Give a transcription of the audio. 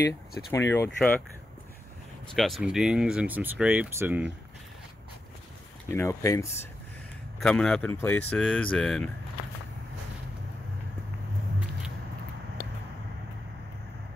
It's a 20-year-old truck. It's got some dings and some scrapes and, you know, paint's coming up in places, and